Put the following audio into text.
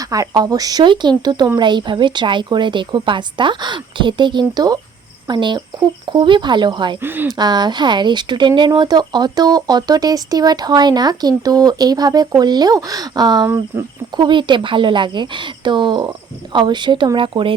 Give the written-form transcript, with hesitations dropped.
আর অবশ্যই কিন্তু তোমরা এইভাবে ট্রাই করে দেখো, পাস্তা খেতে কিন্তু মানে খুবই ভালো হয়। হ্যাঁ, রেস্টুরেন্টের মতো অত অত টেস্টি বাট হয় না, কিন্তু এইভাবে করলেও খুবই ভালো লাগে। তো অবশ্যই তোমরা করে।